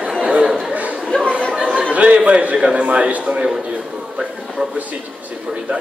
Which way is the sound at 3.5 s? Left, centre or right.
Right.